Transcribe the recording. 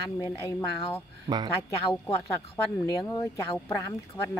មានអីមកថាចៅគាត់ថាខ្វិននាងអើយចៅ5ខ្វិន។